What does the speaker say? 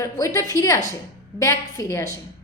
ওইটা ফিরে আসে, ব্যাক ফিরে আসে।